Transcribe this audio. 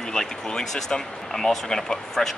Like the cooling system. I'm also going to put fresh